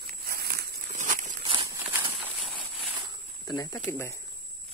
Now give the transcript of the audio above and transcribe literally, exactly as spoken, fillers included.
តនេះតាគេបេះ។